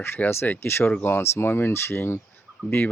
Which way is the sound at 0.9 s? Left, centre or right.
Left.